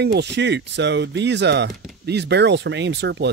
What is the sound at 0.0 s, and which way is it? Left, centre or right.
Speech, right.